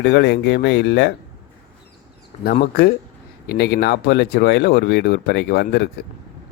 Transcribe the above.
வீடுகள் எங்கேயுமே இல்லை. நமக்கு இன்றைக்கி 40 லட்ச ரூபாயில் ஒரு வீடு விற்பனைக்கு வந்திருக்கு.